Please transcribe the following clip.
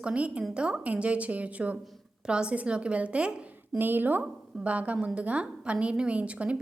కొని ఎంతో ఎంజాయ్ చేయొచ్చు. ప్రాసెస్లోకి వెళ్తే నెయ్యిలో బాగా ముందుగా పన్నీర్ని వేయించుకొని.